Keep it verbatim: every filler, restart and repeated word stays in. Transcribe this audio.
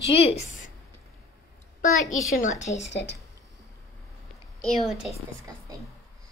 Juice. But you should not taste it. It will taste disgusting.